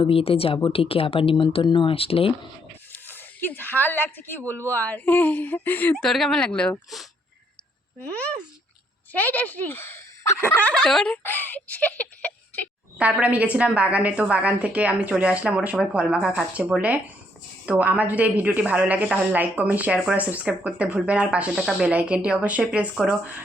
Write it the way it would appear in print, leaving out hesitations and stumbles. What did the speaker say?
বিয়েতে যাব ঠিকই, আবার নিমন্ত্রণ আসলে। কি ঝাল লাগছে কি বলবো আর। তোর কেমন লাগলো? সেই টেস্টি। তোর? তারপর আমি গেছিলাম বাগানে, তো বাগান থেকে আমি চলে আসলাম, ওরা সবাই ফল মাখা খাচ্ছে বলে। তো আমার যদি এই ভিডিওটি ভালো লাগে তাহলে like, comment, share করে সাবস্ক্রাইব করতে ভুলবেন, আর পাশে থাকা বেল আইকনটি অবশ্যই প্রেস করো।